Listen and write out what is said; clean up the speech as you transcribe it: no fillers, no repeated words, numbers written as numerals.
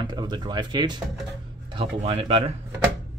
Of the drive cage to help align it better.